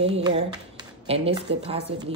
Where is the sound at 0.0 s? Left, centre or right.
Centre.